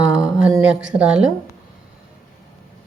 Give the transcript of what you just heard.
అన్ని అక్షరాలు.